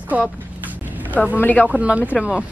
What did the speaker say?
Copo. Vamos ligar o cronômetro, amor.